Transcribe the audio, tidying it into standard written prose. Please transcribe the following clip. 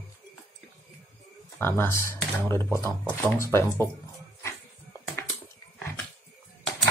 Nanas yang udah dipotong-potong supaya empuk.